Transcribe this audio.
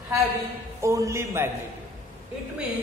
Having only magnitude. It means